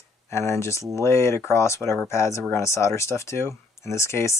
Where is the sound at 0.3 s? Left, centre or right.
Left.